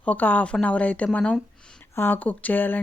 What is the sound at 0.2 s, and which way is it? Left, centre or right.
Speech, left.